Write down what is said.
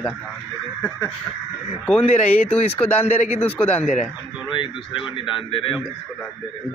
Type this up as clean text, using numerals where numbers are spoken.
कौन दे रहा है ये? तू इसको दान दे रहा है कि तू उसको दान दे रहा है? हम दोनों एक दूसरे को नहीं दान दे रहे, हम इसको दान दे रहे हैं।